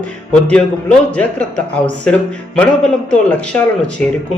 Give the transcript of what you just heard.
ఉద్యోగంలో జాగ్రత్త అవసరం. మనోబలంతో లక్ష్యాలను చేరుకుంటారు.